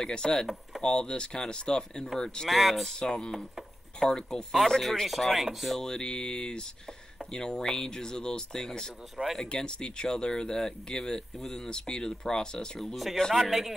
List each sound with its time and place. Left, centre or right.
0.0 s speech: centre
0.8 s a sound: left
2.1 s speech: centre
2.5 s speech: centre
3.0 s a sound: centre
4.0 s speech: centre
5.8 s a sound: centre
7.2 s speech: centre
9.1 s speech: centre
9.4 s speech: centre
12.9 s speech: centre